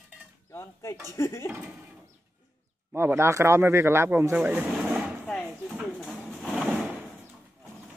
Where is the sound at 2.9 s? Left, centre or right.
Right.